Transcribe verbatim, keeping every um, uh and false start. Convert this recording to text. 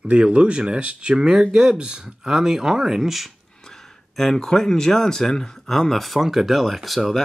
The Illusionist, Jahmyr Gibbs on the orange, and Quentin Johnson on the Funkadelic. So that